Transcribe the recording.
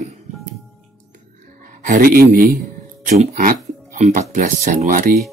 Hari ini, Jumat 14 Januari.